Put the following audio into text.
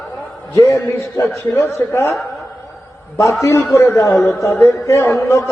যে লিস্টটা ছিল সেটা বাতিল করে দেওয়া হলো, তাদেরকে অন্য।